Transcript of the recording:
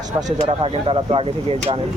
আশপাশে যারা থাকেন তারা তো আগে থেকে জানেন।